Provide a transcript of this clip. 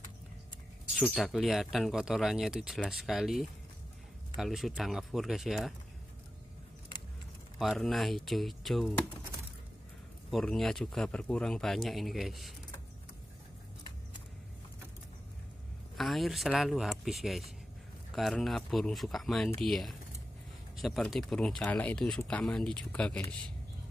Sudah kelihatan kotorannya itu jelas sekali kalau sudah ngefur guys ya. Warna hijau-hijau, purnya juga berkurang banyak ini guys. Air selalu habis guys karena burung suka mandi ya. Seperti burung jalak itu suka mandi juga guys.